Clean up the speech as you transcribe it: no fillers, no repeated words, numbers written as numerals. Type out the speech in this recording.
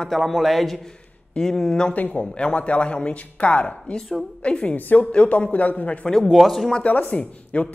Tela AMOLED e não tem como. É uma tela realmente cara. Isso, enfim, se eu tomo cuidado com o smartphone, eu gosto de uma tela assim. Eu